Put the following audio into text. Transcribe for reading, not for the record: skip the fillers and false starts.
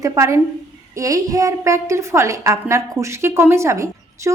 পারেন। এই হেয়ার প্যাকটির ফলে আপনার খুশকি কমে যাবে।